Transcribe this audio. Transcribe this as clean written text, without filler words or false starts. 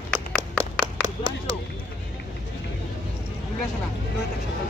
Shubhranshu.